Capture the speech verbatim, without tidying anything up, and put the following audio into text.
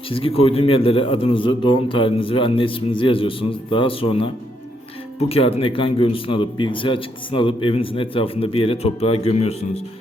Çizgi koyduğum yerlere adınızı, doğum tarihinizi ve anne isminizi yazıyorsunuz. Daha sonra bu kağıdın ekran görüntüsünü alıp bilgisayar çıktısını alıp evinizin etrafında bir yere toprağa gömüyorsunuz.